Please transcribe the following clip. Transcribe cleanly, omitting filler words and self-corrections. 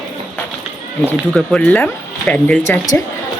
এই যে ঢুকে পড়লাম প্যান্ডেল চার্চে।